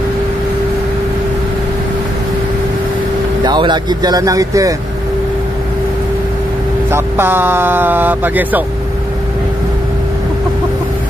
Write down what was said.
Jauh lagi perjalanan kita. Sampai pagi esok.